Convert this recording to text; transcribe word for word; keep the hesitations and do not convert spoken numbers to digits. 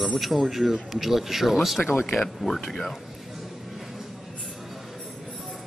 Which one would you would you like to show us? Let's take a look at Where to Go.